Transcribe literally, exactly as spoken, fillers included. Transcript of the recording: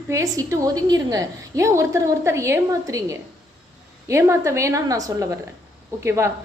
பேசிட்டு ஒதுங்கிருங்க. ஏன் ஒருத்தர் ஒருத்தர் ஏமாத்துறீங்க? ஏமாற்ற வேணாம்னு நான் சொல்ல வர்றேன், ஓகேவா?